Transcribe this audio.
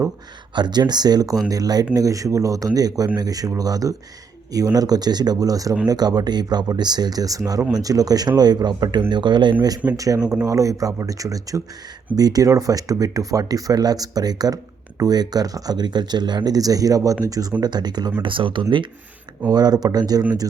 Urgent సేల్కు ఉంది. Light negotiable అవుతుంది, ఎక్కువ ఏం నెగోషియబుల్ కాదు. ఈ ఓనర్కి వచ్చేసి డబ్బులు అవసరం ఉన్నాయి కాబట్టి ఈ ప్రాపర్టీ సేల్ చేస్తున్నారు. మంచి లొకేషన్లో ఈ ప్రాపర్టీ ఉంది. ఒకవేళ ఇన్వెస్ట్మెంట్ చేయాలనుకున్న వాళ్ళు ఈ ప్రాపర్టీ చూడొచ్చు. BT road first bit, 45 lakhs per acre, 2 acre agriculture land. ఇది జహీరాబాద్ నుంచి చూసుకుంటే 30 కిలోమీటర్స్ అవుతుంది. ఓవరాల్ పటాన్చెరు నుంచి.